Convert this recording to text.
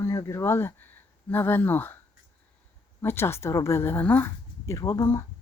Вони обірвали на вино. Ми часто робили вино і робимо.